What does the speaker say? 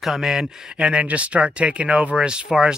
come in and then just start taking over as far as